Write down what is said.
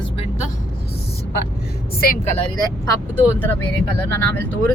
ಹಸ್ಬೆಂಡ್ದು ಸ್ವಲ್ಪ same colour ಇದೆ, ಪಪ್ಪದು ಒಂಥರ ಬೇರೆ ಕಲರ್. ನಾನು ಆಮೇಲೆ.